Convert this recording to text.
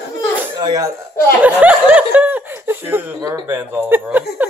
I got shoes with rubber bands all over them.